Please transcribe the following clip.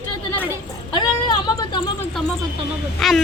Ready. ಅಲ್ಲ, ಅಮ್ಮ ಬಂತು, ಅಮ್ಮ ಬಂತು, ಅಮ್ಮ ಬಂತು, ಅಮ್ಮ ಬಂತು.